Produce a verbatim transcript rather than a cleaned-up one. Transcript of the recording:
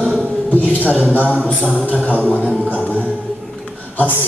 Bu iftarından uzakta kalmanın gamı. Hadsiz.